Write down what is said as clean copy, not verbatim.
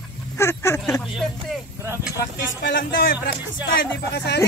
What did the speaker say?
Practice pa lang daw eh. Practice pa, hindi pa kasali.